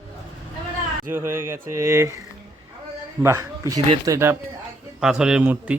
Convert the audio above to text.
পুজো হয়ে গেছে। বাহ, পিসিদের তো এটা পাথরের মূর্তি।